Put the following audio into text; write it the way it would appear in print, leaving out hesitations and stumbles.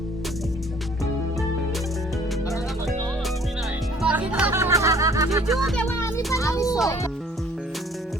जिजू, तेव्हा आम्ही पण येऊ.